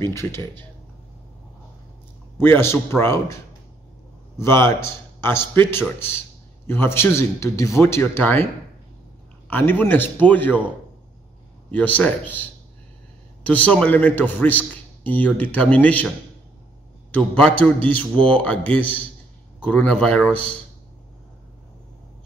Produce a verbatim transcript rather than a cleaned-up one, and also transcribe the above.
Being treated. We are so proud that as patriots, you have chosen to devote your time and even expose your, yourselves to some element of risk in your determination to battle this war against coronavirus.